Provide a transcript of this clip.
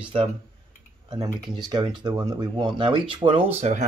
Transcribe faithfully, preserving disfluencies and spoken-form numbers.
Them, and then we can just go into the one that we want. Now each one also has